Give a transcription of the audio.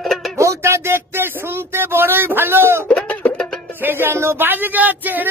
বউটা দেখতে শুনতে বড়ই ভালো, সে যেন বাজ গাছের।